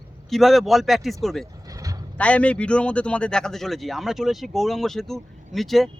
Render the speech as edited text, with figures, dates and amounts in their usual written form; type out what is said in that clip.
কিভাবে বল প্র্যাকটিস করবে, তাই আমি এই ভিডিওর মধ্যে তোমাদের দেখাতে চলেছি। আমরা চলে এসেছি গৌরাঙ্গ সেতু নিচে।